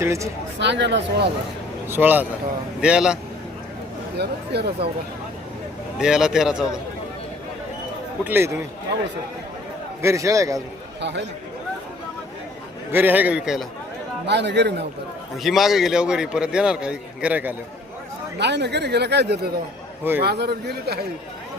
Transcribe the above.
शेळीची? सांगायला 16,000. 16,000. द्यायला? 13, 13-14. द्यायला 13-14. कुठले आहे तुम्ही? बाबा सर. घरी शेळ्या आहे का अजून? हा, आहे ना. घरी आहे का विकायला? नाही ना, घरी नाही होत. आणि ही मागे गेल्यावर घरी परत देणार का गिरायक आल्यावर? नाही ना, घरी गेलं काय देते तेव्हा? होय. बाजारात गेली तर आहे.